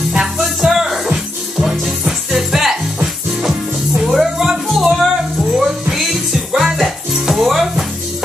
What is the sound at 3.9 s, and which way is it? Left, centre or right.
Music, centre.